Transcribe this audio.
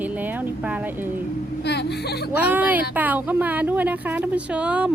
ห็นแล้วนี่ปลาอะไรเอ่ย ว้ายเต่าก็มาด้วยนะคะท่านผู้ชม